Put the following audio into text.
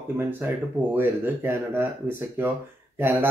Documents ആയിട്ട് പോകരുത്. Canada വിസയ്ക്കോ Canada.